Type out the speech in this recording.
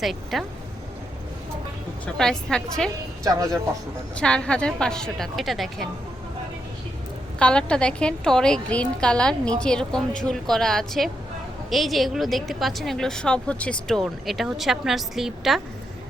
সাইডটা প্রাইস থাকছে 4500 টাকা। 4500 টাকা। এটা দেখেন, কালারটা দেখেন, টরে গ্রিন কালার, নিচে এরকম ঝুল করা আছে। এই যে এগুলো দেখতে পাচ্ছেন, এগুলো সব হচ্ছে স্টোন। এটা হচ্ছে আপনার স্লিভটা।